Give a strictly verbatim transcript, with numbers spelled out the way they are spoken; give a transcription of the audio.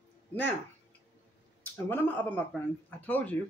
Now, in one of my other mukbangs, I told you.